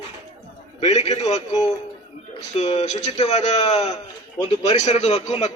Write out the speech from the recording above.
ಬೆಳಕಿದು ಹಕ್ಕು, ಶುಚಿತವಾದ ಒಂದು ಪರಿಸರದ ಹಕ್ಕು ಮತ್ತು.